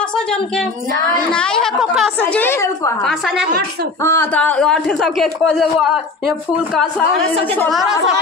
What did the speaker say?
जन के नहीं है को कासा जी। कासा नहीं। हाँ, तो 800 के खोज ये फूल कासा। 1200।